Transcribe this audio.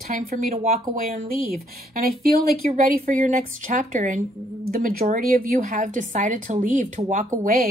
Time for me to walk away and leave. And I feel like you're ready for your next chapter, and the majority of you have decided to leave, to walk away.